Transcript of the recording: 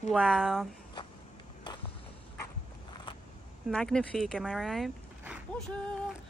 Wow. Magnifique, am I right? Bonjour.